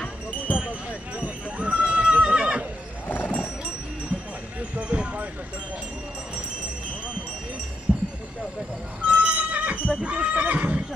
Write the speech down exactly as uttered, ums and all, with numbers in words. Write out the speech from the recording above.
Giusto te fai queste.